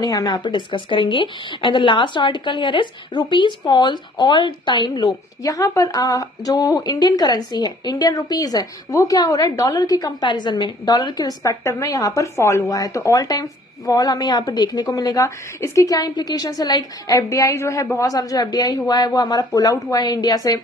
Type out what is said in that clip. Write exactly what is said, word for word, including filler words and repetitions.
हम यहाँ पे डिस्कस करेंगे। And the last article here is rupees falls all time low. यहाँ पर आ, जो इंडियन करेंसी है, इंडियन रुपीज है, वो क्या हो रहा है, डॉलर के कंपैरिजन में, डॉलर के रिस्पेक्टिव में यहाँ पर फॉल हुआ है। तो all time fall हमें यहाँ पर देखने को मिलेगा। इसकी क्या इंप्लीकेशन है, like F D I जो है, बहुत सारा जो F D I हुआ है वो हमारा पुल आउट हुआ है इंडिया से।